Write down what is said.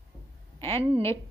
and knit.